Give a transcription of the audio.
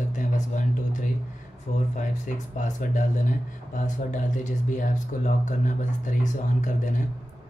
सकते हैं। बस 123456 पासवर्ड डाल देना है। पासवर्ड डालते जिस भी ऐप्स को लॉक करना है बस इस तरीके से ऑन कर देना है।